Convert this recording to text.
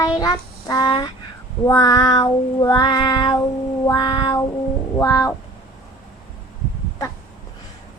Rata. Wow, wow, wow, wow.